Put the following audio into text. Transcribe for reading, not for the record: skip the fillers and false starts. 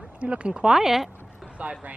You're looking quiet.